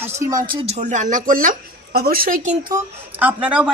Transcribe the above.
খাসির মাংসের ঝোল রান্না করলাম। অবশ্যই কিন্তু আপনারাও।